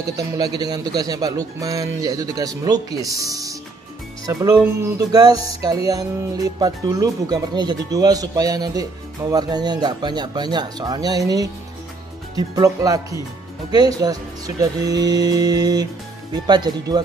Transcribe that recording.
Ketemu lagi dengan tugasnya Pak Lukman, yaitu tugas melukis. Sebelum tugas, kalian lipat dulu buku gambarnya jadi dua supaya nanti mewarnanya nggak banyak-banyak. Soalnya ini diblok lagi. Oke, sudah dilipat jadi dua.